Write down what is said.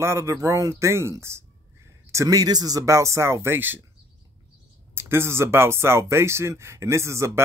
Lot of the wrong things. To me, this is about salvation. This is about salvation, and this is about